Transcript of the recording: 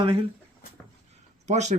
Ангель. Паші.